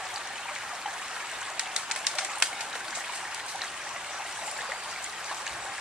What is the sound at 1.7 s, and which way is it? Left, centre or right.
Bird, right.